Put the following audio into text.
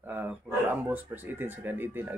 Kontra ambos, first 18, second 18.